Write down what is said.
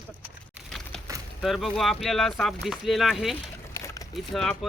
तर बघू, आपल्याला साप दिसलेला आहे इथं आपण.